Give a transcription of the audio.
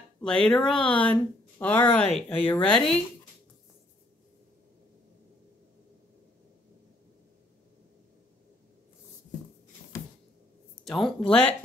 Later on. All right, are you ready? Don't let